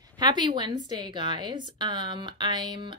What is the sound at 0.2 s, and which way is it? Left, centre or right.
A woman's voice, centre.